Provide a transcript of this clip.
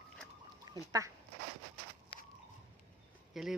เห็นปะ อย่าลืม